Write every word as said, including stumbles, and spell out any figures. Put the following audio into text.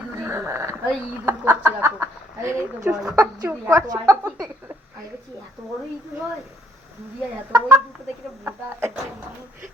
ইঁদুর ইঁদুর, আরে ইঁদুর করছে দেখো। আরে এই তো চুপ কর, চুপ কর, ইঁদুর এত, আমি বলছি, আমি বলছি এত বড় ইঁদুর হয় দুনিয়ায়, এত বড় ইঁদুর কোথায় কিনা মোটা সোটা ইঁদুর।